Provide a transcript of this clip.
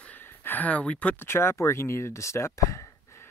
We put the trap where he needed to step.